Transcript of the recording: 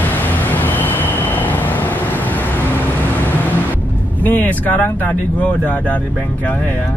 Ini sekarang tadi gue udah dari bengkelnya ya.